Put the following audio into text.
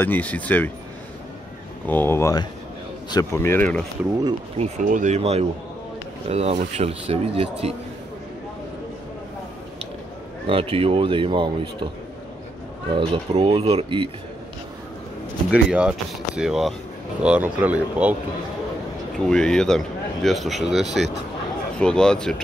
Zadnji sicevi se pomjeraju na struju, plus ovdje imaju, ne znam hoće li se vidjeti, znači i ovdje imamo isto za prozor i grijače siceva, stvarno prelijepo auto. Tu je jedan 260, 124.